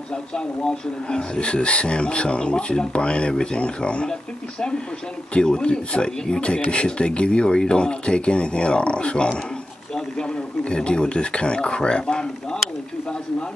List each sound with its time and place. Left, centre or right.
0.1 s speech: centre